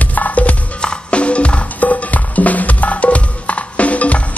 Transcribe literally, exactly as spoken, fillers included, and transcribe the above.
(no speech)